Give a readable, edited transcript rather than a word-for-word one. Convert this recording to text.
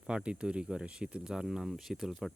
পাটি তৈরি করে, শীতল, যার নাম শীতল পাটি।